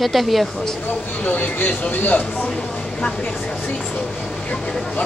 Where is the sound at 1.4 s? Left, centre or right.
Left.